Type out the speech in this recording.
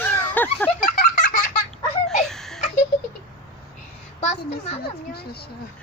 Bastırma ablam yavaş.